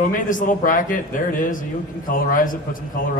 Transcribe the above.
We made this little bracket. There it is. You can colorize it, put some color